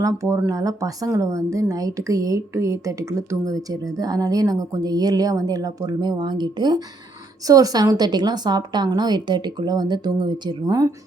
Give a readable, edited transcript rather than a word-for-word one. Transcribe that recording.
போகிறனால பசங்களை வந்து நைட்டுக்கு 8 to 8:30க்குள்ளே தூங்க வச்சிடுறது. அதனாலேயே நாங்கள் கொஞ்சம் இயர்லியாக வந்து எல்லா பொருளுமே வாங்கிட்டு, ஸோ ஒரு 7:30க்கெலாம் சாப்பிட்டாங்கன்னா 8:30க்குள்ளே வந்து தூங்க வச்சிடுறோம்.